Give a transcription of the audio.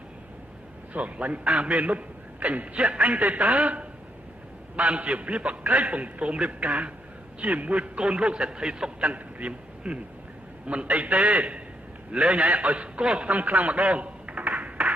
ស្រឡាញ់អាមេនុបកញ្ជាក់អញទេតើបានជាវាប្រកែកពងព្រមរៀបការជាមួយកូនលោកសេដ្ឋីសុកច័ន្ទព្រាមមិនអីទេលែងឲ្យស្គាល់ឆ្នាំខ្លាំងម្ដង។